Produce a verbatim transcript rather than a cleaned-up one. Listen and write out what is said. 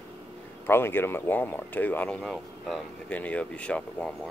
Probably get them at Walmart too. I don't know um, if any of you shop at Walmart.